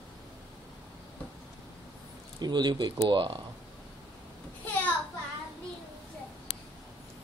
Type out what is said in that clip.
邊個撩鼻哥啊？